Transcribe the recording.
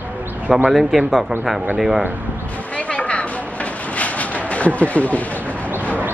เรามาเล่นเกมตอบคำถามกันดีกว่า ให้ใครถาม?